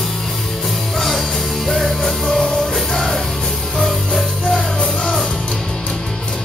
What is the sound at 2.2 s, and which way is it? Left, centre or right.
Music, centre.